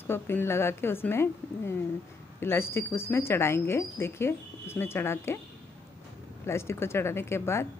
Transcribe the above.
को पिन लगा के उसमें इलास्टिक उसमें चढ़ाएंगे। देखिए उसमें चढ़ा के, इलास्टिक को चढ़ाने के बाद।